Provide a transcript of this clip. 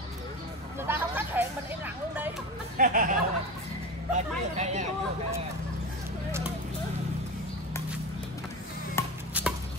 Người ta không phát hiện mình im lặng luôn đi. Hay.